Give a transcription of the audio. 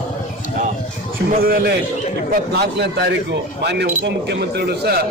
ಶಿವಮೊಗ್ಗದಲ್ಲಿ 24ನೇ ತಾರೀಕು ಮಾನ್ಯ ಉಪಮುಖ್ಯಮಂತ್ರಿಗಳು ಸಹ.